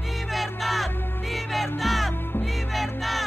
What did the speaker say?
¡Libertad! ¡Libertad! ¡Libertad!